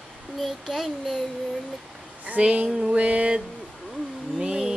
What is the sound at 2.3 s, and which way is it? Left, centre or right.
Speech, right.